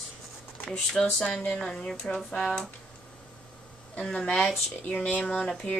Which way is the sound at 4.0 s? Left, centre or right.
Centre.